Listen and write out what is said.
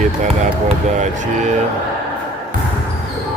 Та на подачі.